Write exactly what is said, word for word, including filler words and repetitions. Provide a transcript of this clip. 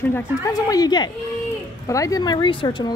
Tax. It depends on what you get. But I did my research and